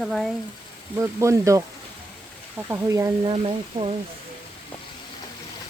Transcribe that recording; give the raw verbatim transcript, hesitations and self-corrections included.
Sa may bu- bundok. Kakahuyan na may falls.